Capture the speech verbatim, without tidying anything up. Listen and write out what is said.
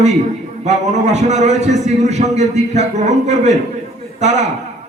বা মনোবাসনা রয়েছে শ্রীগুরু সঙ্গের দীক্ষা গ্রহণ করবেন, তারা।